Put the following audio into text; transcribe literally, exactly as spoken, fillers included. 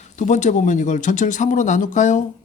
두 번째 보면 이걸 전체를 삼으로 나눌까요?